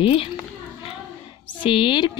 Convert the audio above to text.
शेर।